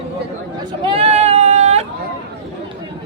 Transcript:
সমান।